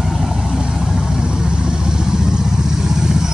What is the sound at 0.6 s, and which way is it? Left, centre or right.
Vehicle, right.